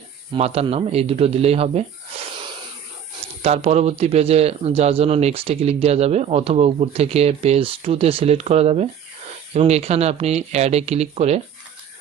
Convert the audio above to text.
মাতার নাম, এই দুটো দিলেই হবে। তার পরবর্তী পেজে যাওয়ার জন্য নেক্সটে ক্লিক দেওয়া যাবে, অথবা উপর থেকে পেজ 2-তে সিলেক্ট করা যাবে এবং এখানে আপনি অ্যাডে ক্লিক করে।